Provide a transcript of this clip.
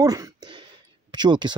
Пчелки.